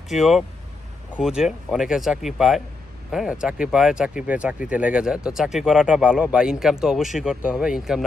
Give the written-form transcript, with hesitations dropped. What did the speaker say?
চাকরিও খুঁজে, অনেকে চাকরি পায়, হ্যাঁ, চাকরি পায়, চাকরি পেয়ে চাকরিতে লেগে যায়। তো চাকরি করাটা ভালো, বা ইনকাম তো অবশ্যই করতে হবে। ইনকাম।